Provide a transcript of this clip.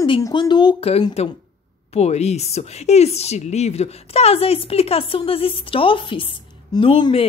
Quando o cantam. Por isso, este livro traz a explicação das estrofes.